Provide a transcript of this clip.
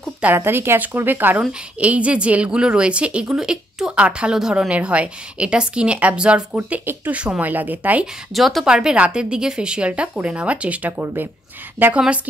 খুব তাড়াতাড়ি ক্যাচ করবে, কারণ এই যে জেলগুলো রয়েছে এগুলো একটু আঠালো ধরনের হয়, এটা স্কিনে অ্যাবজর্ভ করতে একটু সময় লাগে। তাই যত পারবে রাতের দিকে ফেসিয়ালটা করে নেওয়ার চেষ্টা করবে। দেখো আমার।